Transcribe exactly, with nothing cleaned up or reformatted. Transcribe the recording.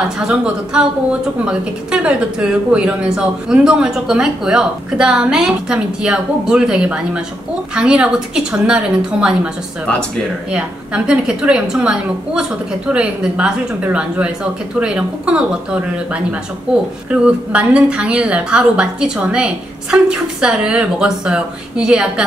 자전거도 타고 조금 막 이렇게 kettlebell도 들고 이러면서 운동을 조금 했고요. 그 다음에 비타민 D하고 물 되게 많이 마셨고 당일하고 특히 전날에는 더 많이 마셨어요. Lots of Gatorade. 예, 남편이 게토레이 엄청 많이 먹고 저도 게토레이 근데 맛을 좀 별로 안 좋아해서 게토레이랑 코코넛 water를 많이 마셨고 그리고 맞는 당일날 바로 맞기 전에 삼겹살을 먹었어요. 이게 약간.